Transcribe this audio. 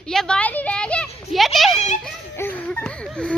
ये बाहर ही रह गए। ये देख।